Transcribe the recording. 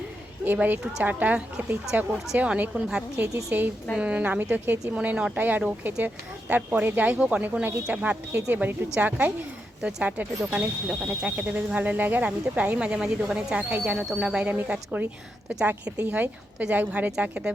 এবার একটু চাটা খেতে ইচ্ছা করছে, অনেকক্ষণ ভাত খেয়েছি, সেই আমি তো খেয়েছি মনে হয় 9টায়, আর ও খেয়েছে তারপরে। যাই হোক, অনেকক্ষণ আগে চা ভাত খেয়েছি, এবার একটু চা খাই। তো চাটা একটু দোকানে দোকানে চা খেতে বেশ ভালো লাগে। আর আমি তো প্রায়ই মাঝে মাঝে দোকানে চা খাই, জানো তোমরা, বাইরে আমি কাজ করি, তো চা খেতেই হয়। তো যাই হোক, ভারে চা খেতে।